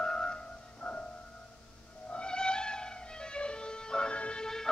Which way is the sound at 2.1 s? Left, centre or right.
Centre.